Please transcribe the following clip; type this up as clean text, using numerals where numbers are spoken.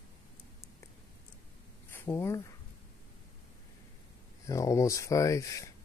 4, almost 5.